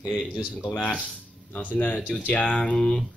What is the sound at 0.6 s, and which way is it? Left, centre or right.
Speech, left.